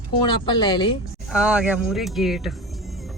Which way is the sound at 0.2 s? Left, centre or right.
Centre.